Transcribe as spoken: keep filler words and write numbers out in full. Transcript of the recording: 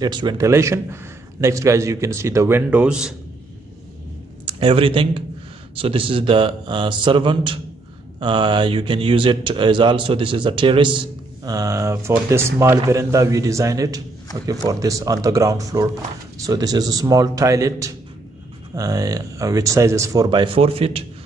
Its ventilation. Next guys, you can see the windows, everything. So this is the uh, servant. Uh, you can use it as also. This is a terrace. Uh, for this small veranda we design it, okay, for this on the ground floor. So this is a small toilet, uh, which size is four by four feet.